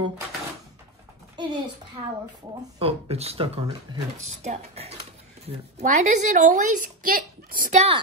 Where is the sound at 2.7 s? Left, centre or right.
Centre.